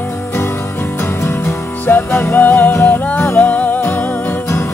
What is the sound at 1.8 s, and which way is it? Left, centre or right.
Music, left.